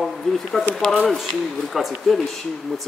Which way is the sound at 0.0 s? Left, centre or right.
Centre.